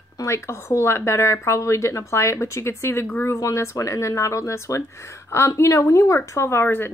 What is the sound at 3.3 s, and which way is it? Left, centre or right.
A woman's voice, left.